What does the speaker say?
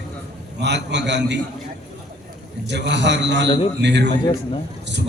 Mahatma Gandhi, Jawahar Lal Nehru.